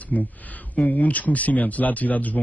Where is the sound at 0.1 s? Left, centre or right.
Left.